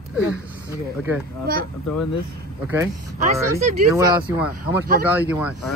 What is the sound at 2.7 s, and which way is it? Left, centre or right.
A woman's voice, centre.